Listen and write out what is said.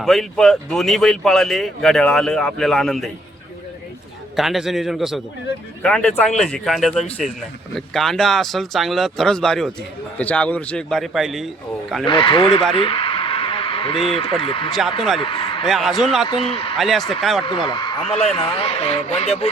दोन्ही बैल पळाले, गाड्याला आलं, आपल्याला आनंद आहे. कांड्याचं नियोजन कसं होतं? कांडे चांगलंच आहे, कांड्याचा विषयच नाही. कांडा असेल चांगलं तरच बारी होती. त्याच्या अगोदरची एक बारी पाहिली, कांड्यामुळे थोडी बारी थोडी पडली, तुमची आतून आली, म्हणजे अजून आतून आले असते, काय वाटतं तुम्हाला? आम्हाला आहे ना बंड्या.